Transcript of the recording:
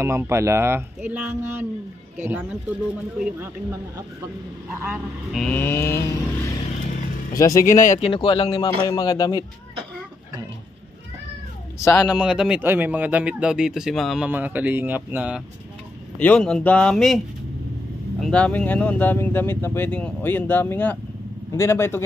Naman pala. Kailangan tulungan ko yung aking mga apo pag-aaral. Siya, sige na, at kinukuha lang ni Mama yung mga damit. Saan ang mga damit? Oy, may mga damit daw dito si Mama, mga kalingap na. Ayun, ang dami. Ang daming ano, ang daming damit na pwedeng, oy, ang dami nga. Hindi na ba ito?